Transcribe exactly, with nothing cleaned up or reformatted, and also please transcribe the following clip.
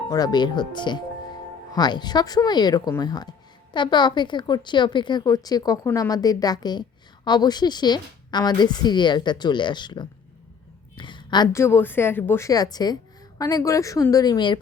ওরা বের হচ্ছে। হয় সব সময় এরকমই হয়। তারপর অপেক্ষা করছি অপেক্ষা করছি কখন আমাদের ডাকে। অবশেষে আমাদের সিরিয়ালটা চলে আসলো। আর্য বসে বসে আছে অনেকগুলো সুন্দরী মেয়ের।